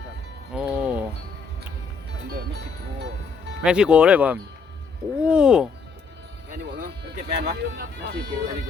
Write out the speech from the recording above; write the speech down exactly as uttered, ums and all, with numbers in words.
โอ้ เม็กซิโก เม็กซิโกเลยบ่โอ้ แม่นี่บอกเนาะเจ็บแมนวะ เม็กซิโก